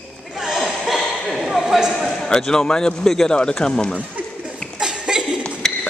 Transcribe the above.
Alright, you know, man, your big head out of the camera, man.